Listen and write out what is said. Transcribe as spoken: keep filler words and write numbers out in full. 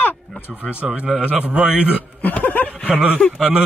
Got two for himself. He's not, that's not for Brian either. Another, another.